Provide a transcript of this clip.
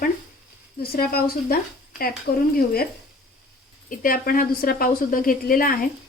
आपण दुसरा पावसुद्धा टॅप करून घेऊयात. इथे आपण हा दुसरा पावसुद्धा घेतलेला आहे.